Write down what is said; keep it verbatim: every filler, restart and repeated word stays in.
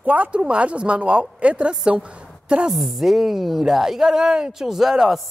Quatro marchas, manual e tração traseira. E garante um zero a